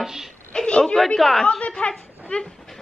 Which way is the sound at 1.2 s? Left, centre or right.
Centre.